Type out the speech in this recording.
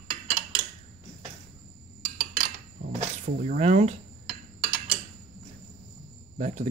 Almost fully around. Back to the